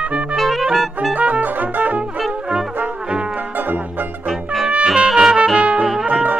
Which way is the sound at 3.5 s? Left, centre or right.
Right.